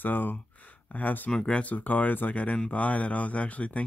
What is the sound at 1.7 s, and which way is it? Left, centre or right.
Speech, left.